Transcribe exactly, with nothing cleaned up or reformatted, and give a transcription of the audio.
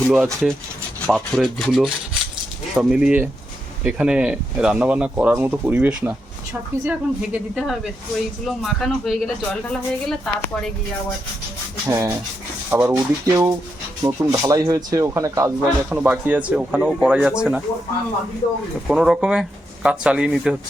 ধুলো আছে, পাথরের ধুলো, সব মিলিয়ে এখানে রান্নাবান্না করার মতো পরিবেশ না। সব কিছু এখন ঢেকে দিতে হবে। ওইগুলো মাখানো হয়ে গেলে, জল ঢালা হয়ে গেলে তারপরে গিয়ে আবার। হ্যাঁ, আবার ওদিকেও নতুন ঢালাই হয়েছে, ওখানে কাজ বাজ এখনো বাকি আছে, ওখানেও করা যাচ্ছে না। কোনো রকমে কাজ চালিয়ে নিতে হচ্ছে।